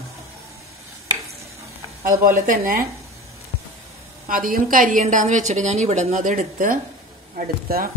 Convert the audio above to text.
അതുപോലെ തന്നെ അധികം കരിയണ്ടെന്ന് വെച്ചിട്ട് ഞാൻ ഇവിടെ നിന്ന് അതെടുത്ത് അടുത്ത.